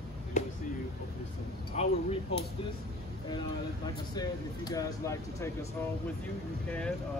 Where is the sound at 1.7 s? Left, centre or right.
Left.